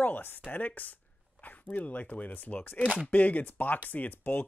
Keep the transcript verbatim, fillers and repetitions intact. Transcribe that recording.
Overall aesthetics, I really like the way this looks. It's big, it's boxy, it's bulky.